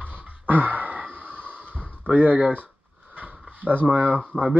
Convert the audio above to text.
But yeah, guys, that's my.